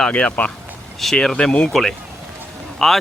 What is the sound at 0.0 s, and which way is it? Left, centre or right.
Speech, centre.